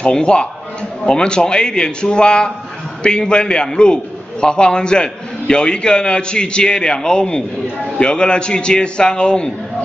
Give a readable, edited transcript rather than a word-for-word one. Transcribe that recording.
重画。我们从 A 点出发，兵分两路，画方阵，有一个呢去接2欧姆，有个呢去接3欧姆。